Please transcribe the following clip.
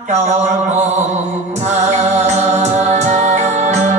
ចូលបង។